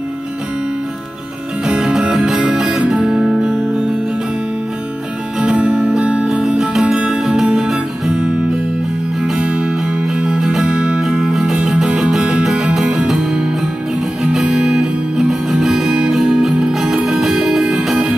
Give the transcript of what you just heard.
(no speech)